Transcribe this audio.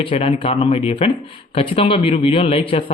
చేయడానికి కారణం my dear friends, ఖచ్చితంగా మీరు వీడియోని లైక్ చేస్తారు.